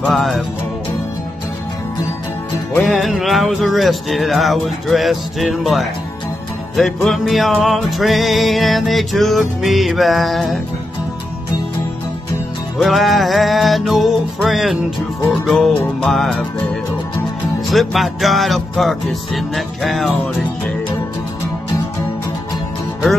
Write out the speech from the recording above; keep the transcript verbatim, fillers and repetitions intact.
Five more. When I was arrested, I was dressed in black. They put me on a train and they took me back. Well, I had no friend to forego my bail. They slipped my dried up carcass in that county jail.